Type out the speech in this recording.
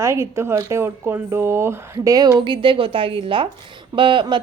ಚೆನ್ನಾಗಿತ್ತು. ಹರಟೆ ಹೊಡ್ಕೊಂಡು ಡೇ ಹೋಗಿದ್ದೇ ಗೊತ್ತಾಗಿಲ್ಲ. ಮತ್ತು.